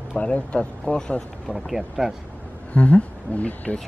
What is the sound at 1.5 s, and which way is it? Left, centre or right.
Speech, centre.